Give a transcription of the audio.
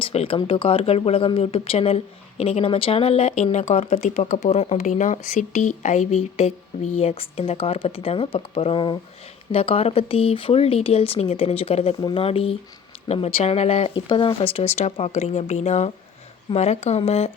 Welcome to கார்கள் உலகம் YouTube channel. இன்றைக்கி நம்ம சேனலில் என்ன கார் பற்றி பார்க்க போகிறோம் அப்படின்னா, city IV tech VX இந்த கார் பற்றி தாங்க பார்க்க போகிறோம். இந்த காரை பற்றி ஃபுல் டீட்டெயில்ஸ் நீங்கள் தெரிஞ்சுக்கிறதுக்கு முன்னாடி நம்ம சேனலை இப்போ தான் ஃபஸ்ட்டாக பார்க்குறீங்க அப்படின்னா மறக்காமல்.